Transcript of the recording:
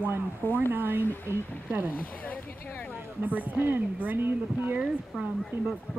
14987. Number 10, Brenny Lapierre from Steamboat.